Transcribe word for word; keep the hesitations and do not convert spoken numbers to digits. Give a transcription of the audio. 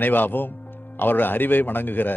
நினைவாகவும் அவருடைய அறிவை வணங்குகிற.